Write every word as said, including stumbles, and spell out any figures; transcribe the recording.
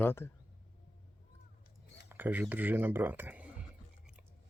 Брати? Каже дружина брати.